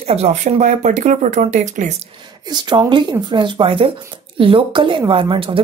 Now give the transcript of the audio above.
Absorption by a particular proton takes place is strongly influenced by the local environments of the